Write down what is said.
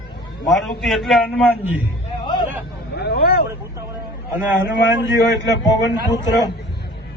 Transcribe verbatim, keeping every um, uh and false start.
મારુતિ એટલે હનુમાનજી અને હનુમાનજી હોય એટલે પવન પુત્ર.